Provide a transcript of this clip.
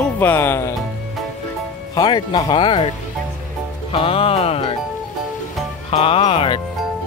Oval. Heart na heart. Heart. Heart.